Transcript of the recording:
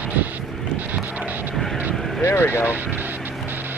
There we go.